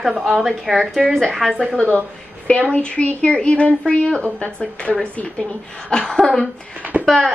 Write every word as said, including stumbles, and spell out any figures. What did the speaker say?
Of all the characters, it has like a little family tree here even for you. Oh, that's like the receipt thingy. Um, but